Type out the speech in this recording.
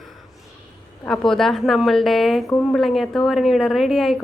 അപ്പോൾ ഇതാ നമ്മളുടെ കുമ്പളങ്ങ തോരൻ ഇവിടെ റെഡി.